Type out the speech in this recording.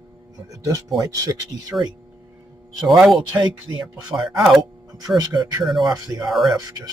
At this point, 63. So I will take the amplifier out. I'm first going to turn off the RF just